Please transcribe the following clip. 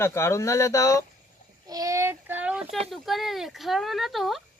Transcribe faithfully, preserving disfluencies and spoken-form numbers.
કાળું ના લેતા હો. એ કાળો છે, દુકાને દેખાડો નતો.